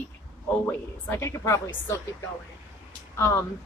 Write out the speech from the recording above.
Always. Like, I could probably still keep going.